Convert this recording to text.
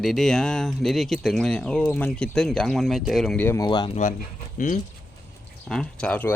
ดีดีฮะดีดีคิดถึงไหมเนี่ยโอ้มันคิดถึงจังมันไม่เจอหลงเดียวเมื่อวานวัน อืม อ่ะสาวสวย